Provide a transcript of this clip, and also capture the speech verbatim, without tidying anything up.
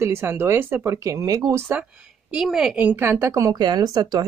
Utilizando este porque me gusta y me encanta cómo quedan los tatuajes.